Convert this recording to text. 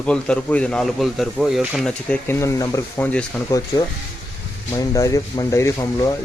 పళ్ళు తరపు, ఇది నాలుగు పళ్ళు తరపు. ఎవరికైనా నచ్చితే కింద ఉన్న నెంబర్కి ఫోన్ చేసి కనుక్కోవచ్చు. మన డైరీ ఫామ్లో.